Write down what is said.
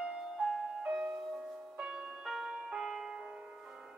(no speech)